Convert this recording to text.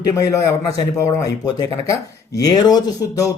మైలో ఎవరన్నా చనిపోవడం అయిపోతే కనుక ఏ రోజు శుద్ధి.